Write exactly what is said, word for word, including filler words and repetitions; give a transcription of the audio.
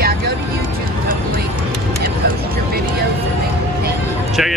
Yeah, go to YouTube totally and post your videos and they will pay you. Check it.